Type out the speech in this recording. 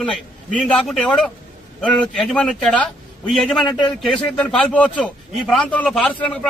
ఉన్నాయి. మేము కాకుంటే ఎవడు యజమాని వచ్చాడా? ఈ యజమాని అంటే కేసు ఇద్దని పారిపోవచ్చు. ఈ ప్రాంతంలో పారిశ్రామిక.